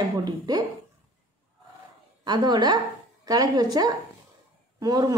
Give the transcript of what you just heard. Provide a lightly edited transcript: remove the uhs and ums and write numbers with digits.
போட்டுக்கிட்டு அதோட கலக்கி வச்ச மோர்.